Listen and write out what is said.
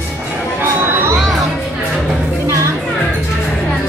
อ๋อ นะ